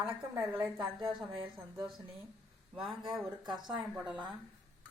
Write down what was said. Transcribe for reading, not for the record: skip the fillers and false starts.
வணக்கம் நேயர்களே, தஞ்சாவூர் சமையல் சந்தோஷினி. வாங்க ஒரு கஷாயம் போடலாம்.